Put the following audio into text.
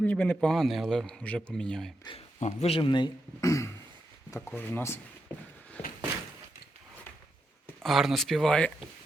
Ніби непоганий, але вже поміняємо. А, вижимний також у нас гарно співає.